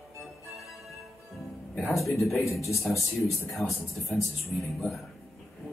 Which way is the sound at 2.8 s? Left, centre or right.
Centre.